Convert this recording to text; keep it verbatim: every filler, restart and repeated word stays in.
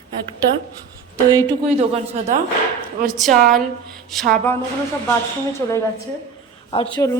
একটা। তো এইটুকুই দোকান সাদা। আর চাল, সাবান ওগুলো সব বাথরুমে চলে গেছে। আর চলুন।